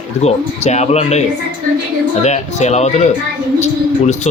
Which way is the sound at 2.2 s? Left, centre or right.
Left.